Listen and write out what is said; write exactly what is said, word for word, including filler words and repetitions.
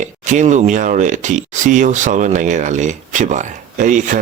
ကင်းလို့မရတော့တဲ့အထိစည်းရုံးဆောင်ရွက်နိုင်ခဲ့တာလည်းဖြစ်ပါတယ်။အဲဒီအခမ်း